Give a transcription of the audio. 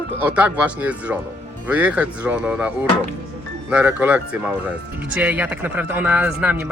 O tak właśnie jest z żoną. Wyjechać z żoną na urlop, na rekolekcję małżeńską. Gdzie ja tak naprawdę, ona zna mnie.